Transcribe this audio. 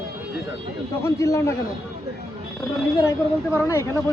তখন চিল্লাও না কেন? তোমরা নিজেরাই করে বলতে পারো না এখানে।